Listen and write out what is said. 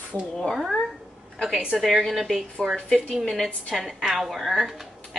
4. Okay, so they're gonna bake for 50 minutes to an hour.